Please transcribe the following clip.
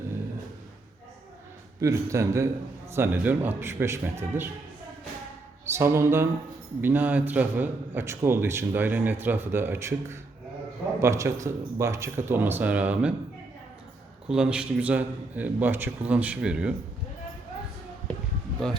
Brütten de zannediyorum 65 metredir. Salondan bina etrafı açık olduğu için dairenin etrafı da açık. Bahçe katı olmasına rağmen kullanışlı güzel bahçe kullanışı veriyor.